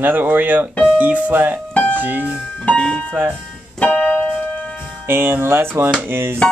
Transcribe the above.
Another Oreo, E flat, G, B flat. And the last one is